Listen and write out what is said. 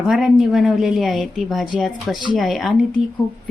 कारभाऱ्यांनी बनवलेली आहे. ती भाजी आज कशी आहे आणि ती खूप.